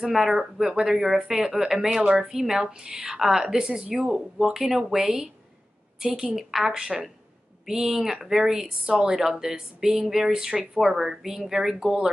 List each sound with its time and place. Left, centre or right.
0.0 s speech: centre
2.1 s a woman's voice: right